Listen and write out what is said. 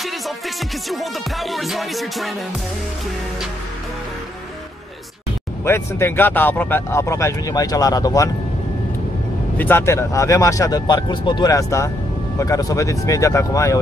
Băieți, suntem gata, aproape ajungem aici la Radovan. Fiți atentă, avem așa de parcurs pădurea asta, pe care o să o vedeți imediat acum, ia.